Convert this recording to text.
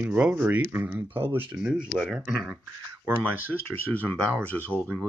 Rotary published a newsletter where my sister Susan Bowers is holding.